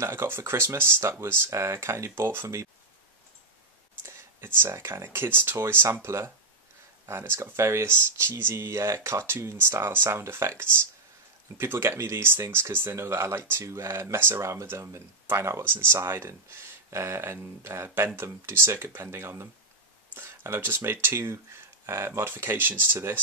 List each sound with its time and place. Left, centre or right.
0.0 s speech: right
4.4 s speech: right
22.2 s speech: right